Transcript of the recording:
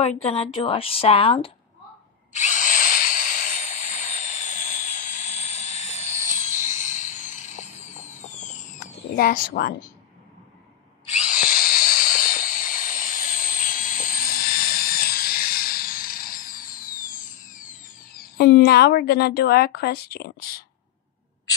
We're gonna do our sound. Last one. And now we're gonna do our questions.